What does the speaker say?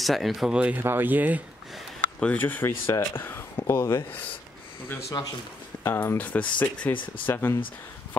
Set in probably about a year, but they've just reset all of this. We're going to smash them. And the sixes, sevens,